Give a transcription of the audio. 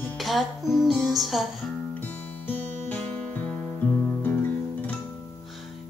The cotton is high.